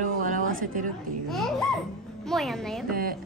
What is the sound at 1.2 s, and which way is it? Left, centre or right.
A woman's voice, centre.